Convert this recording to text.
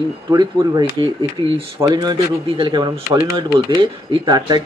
তড়িৎ পরিবাহীকে একটি সলিনয়েডের রূপ দিই তাহলে কেমন হবে? সলিনয়েড বলতে এই তারটা।